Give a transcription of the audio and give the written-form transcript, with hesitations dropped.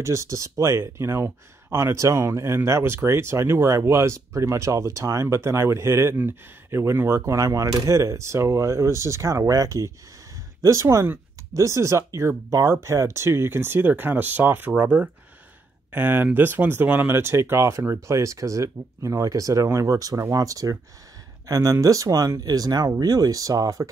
Just display it, you know, on its own. And that was great. So I knew where I was pretty much all the time, but then I would hit it and it wouldn't work when I wanted to hit it. So it was just kind of wacky. This one, this is your BarPad too. You can see they're kind of soft rubber. And this one's the one I'm going to take off and replace because it, you know, like I said, it only works when it wants to. And then this one is now really soft.